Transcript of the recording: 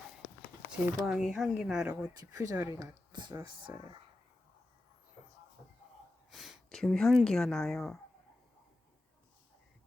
제 방에 향기 나라고 디퓨저를 놨었어요. 지금 향기가 나요.